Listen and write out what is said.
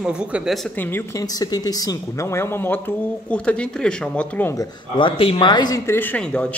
Uma Vulcan dessa tem 1575, não é uma moto curta de entrecho, é uma moto longa. Lá tem mais entrecho ainda, ó, de